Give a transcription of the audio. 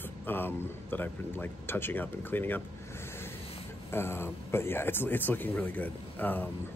that I've been like touching up and cleaning up. But yeah, it's looking really good.